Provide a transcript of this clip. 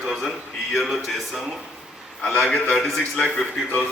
ఈ ఇయర్లో చేస్తాము. అలాగే 36,50,000.